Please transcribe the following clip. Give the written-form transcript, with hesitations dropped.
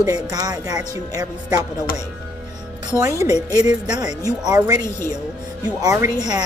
That God got you every step of the way. Claim it. It is done. You already healed. You already have.